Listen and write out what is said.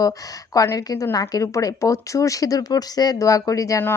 কনের কিন্তু নাকের উপরে প্রচুর সিঁদুর পড়ছে। দোয়া করি যেন।